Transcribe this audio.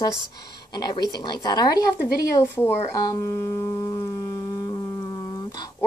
And everything like that. I already have the video for